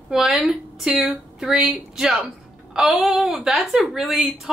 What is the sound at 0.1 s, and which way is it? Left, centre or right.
A woman's voice, centre.